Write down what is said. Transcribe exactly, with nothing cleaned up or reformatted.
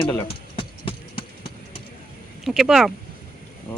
ഉണ്ടല്ലോ. ഓക്കെ, പോവാം.